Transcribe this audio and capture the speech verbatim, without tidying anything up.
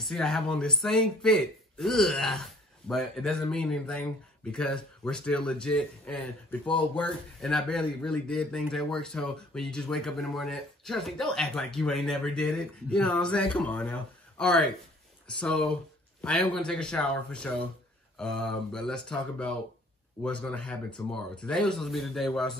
See, I have on the same fit. Ugh. But it doesn't mean anything because we're still legit. And before work, and I barely really did things at work. So when you just wake up in the morning, trust me, don't act like you ain't never did it. You know what I'm saying? Come on now. All right. So I am gonna take a shower for sure. Um, but let's talk about what's gonna happen tomorrow. Today was supposed to be the day where I was